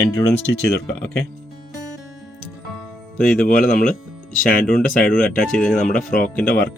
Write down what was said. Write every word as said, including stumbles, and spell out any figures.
എൻഡിലൂടെ ഒന്ന് സ്റ്റിച്ച് ചെയ്ത് കൊടുക്കാം. ഓക്കെ, അപ്പോൾ ഇതുപോലെ നമ്മൾ ഷാൻഡൂണിന്റെ സൈഡിലൂടെ അറ്റാച്ച് ചെയ്ത് കഴിഞ്ഞാൽ നമ്മുടെ ഫ്രോക്കിന്റെ വർക്ക്.